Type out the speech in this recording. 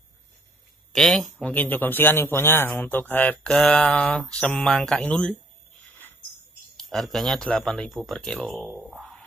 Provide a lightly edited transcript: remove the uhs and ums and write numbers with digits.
Oke, mungkin cukup sekian infonya untuk harga semangka inul. Harganya 8.000 per kilo.